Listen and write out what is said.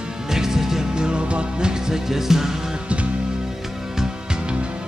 Nechce tě milovat, nechce tě znát.